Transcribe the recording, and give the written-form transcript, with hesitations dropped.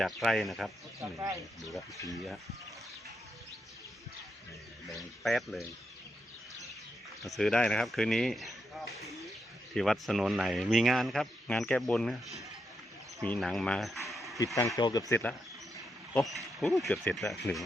จากไร่นะครับนี่ดูครับสีฮะ นี่แดงแป๊ดเลย มาซื้อได้นะครับ คืนนี้ ที่วัดสนวนไหนมีงานครับ งานแก้บนนะ มีหนังมาติดตั้งจอเกือบเสร็จแล้ว โอ้โหเกือบเสร็จแล้วหนึ่ง